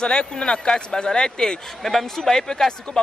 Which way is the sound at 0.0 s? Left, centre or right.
Left.